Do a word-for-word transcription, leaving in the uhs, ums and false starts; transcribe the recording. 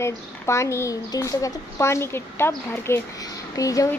पानी, दिल तो कहते पानी के टब भर के पी जाऊँ।